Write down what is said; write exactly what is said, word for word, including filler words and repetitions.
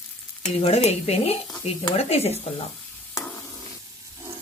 ఇవి కూడా వేగిపోయినాయి, వీటిని కూడా తీసేసుకుందాం.